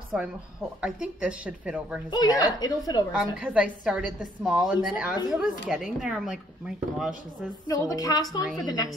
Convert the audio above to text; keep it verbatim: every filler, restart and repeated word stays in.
So I'm, I think this should fit over his head. Oh yeah, it'll fit over his head. Um, because I started the small, and then as I was getting there, I'm like, oh my gosh, this is so No, the cast on for the next